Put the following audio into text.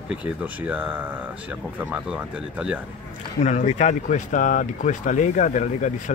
Che chiedo sia confermato davanti agli italiani. Una novità di questa Lega, della Lega di Salvini.